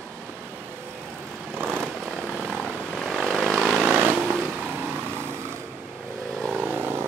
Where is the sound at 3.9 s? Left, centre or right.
Right.